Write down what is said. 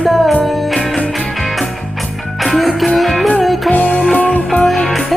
ได้ ขี้เกียจเมื่อยคอมองไป